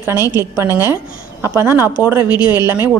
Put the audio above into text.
ஐக்கானையும் கிளிக் பண்ணுங்கள். அப்போ தான் நான் போடுற வீடியோ எல்லாமே.